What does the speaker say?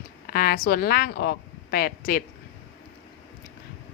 ส่วนล่างออก87